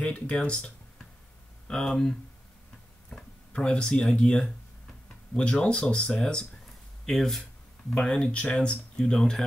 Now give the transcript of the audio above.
Against privacyIDEA, which also says if by any chance you don't